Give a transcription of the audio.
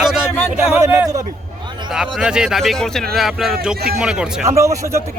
এটা আমাদের ন্যায্য দাবি। আপনারা যে দাবি করছেন এটা আপনারা যৌক্তিক মনে করছেন? আমরা অবশ্যই যৌক্তিক।